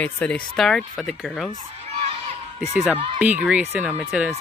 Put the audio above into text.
Right, so they start for the girls. This is a big race, you know, I'm telling you.